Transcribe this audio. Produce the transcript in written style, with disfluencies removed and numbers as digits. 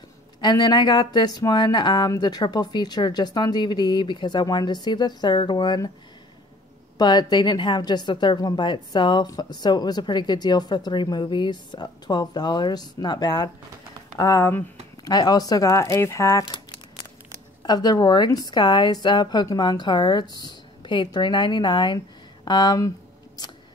And then I got this one, the triple feature, just on DVD because I wanted to see the third one. But they didn't have just the third one by itself, so it was a pretty good deal for three movies, $12, not bad. I also got a pack of the Roaring Skies Pokemon cards, paid $3.99.